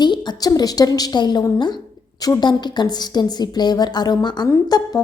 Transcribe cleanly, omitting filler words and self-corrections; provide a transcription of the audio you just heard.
ఇది అచ్చం రెస్టారెంట్ స్టైల్లో ఉన్న చూడ్డానికి consistency, flavour, aroma అంత.